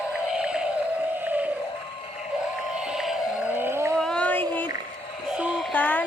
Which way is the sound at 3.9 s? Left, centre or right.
Centre.